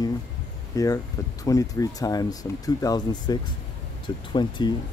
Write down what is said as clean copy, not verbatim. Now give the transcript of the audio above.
Here for 23 times from 2006 to 20.